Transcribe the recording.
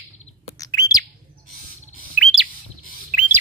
(no speech)